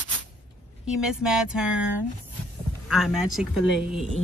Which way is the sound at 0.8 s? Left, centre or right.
Centre.